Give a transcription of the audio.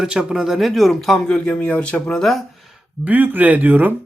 Yarıçapına da ne diyorum? Tam gölgemin yarıçapına da büyük R diyorum.